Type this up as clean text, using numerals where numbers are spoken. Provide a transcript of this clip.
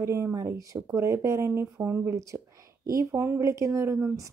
അറിയിച്ചു. കുറേ പേർ എന്നെ ഫോൺ വിളിച്ചു. ഈ ഫോൺ വിളിക്കുന്നവരൊന്നും.